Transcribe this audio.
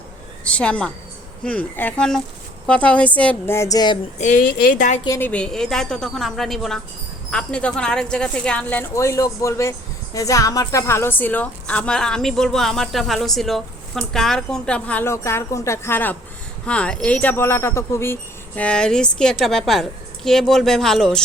শ্যামা। এখন কথা হয়েছে যে এই দায় কে নেবে? এই দায় তো তখন আমরা নিব না। আপনি তখন আরেক জায়গা থেকে আনলেন, ওই লোক বলবে যে আমারটা ভালো ছিল, আমি বলবো আমারটা ভালো ছিল। এখন কার কোনটা ভালো, কার কোনটা খারাপ, হ্যাঁ, এইটা বলাটা তো খুবই রিস্কি একটা ব্যাপার। কে বলবে ভালো?